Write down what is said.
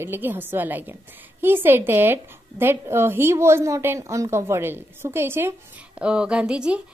એટલે કે હસવા લાગ્યા. He said that he was not an uncomfortable. શું કહે છે ગાંધીજી?